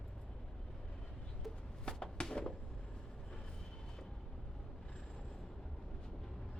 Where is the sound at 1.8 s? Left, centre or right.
Left.